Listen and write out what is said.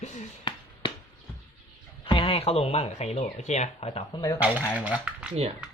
ให้เขาลงบ้างคังฮีโร่โอเคนะเอาเต่าทำไมเต่าหายไปหมดละ เนี่ย